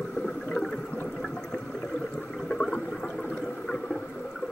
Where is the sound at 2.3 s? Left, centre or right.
Centre.